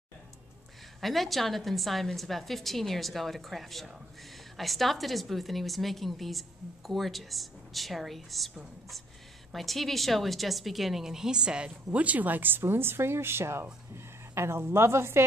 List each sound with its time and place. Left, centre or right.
1.0 s a woman's voice: centre
9.5 s a woman's voice: centre; by 15.2 s right